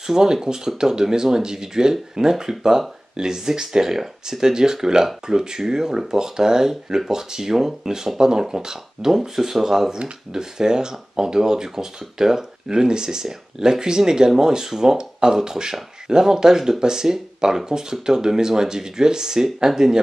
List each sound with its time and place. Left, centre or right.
0.0 s speech: centre